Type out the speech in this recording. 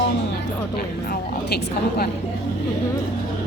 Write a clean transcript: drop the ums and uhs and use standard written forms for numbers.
เอาตรงไหนมา เอา text เข้ามาก่อน อือฮึ